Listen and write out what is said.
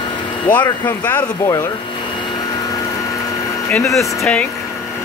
Water comes out of the boiler into this tank.